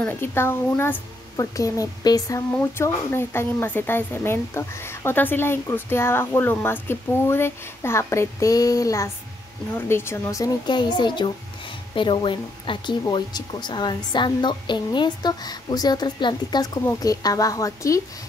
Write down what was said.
He quitado unas porque me pesa mucho, unas están en maceta de cemento, otras sí las incrusté abajo lo más que pude, las apreté, las, mejor dicho, no sé ni qué hice yo. Pero bueno, aquí voy, chicos, avanzando en esto. Puse otras plantitas como que abajo aquí.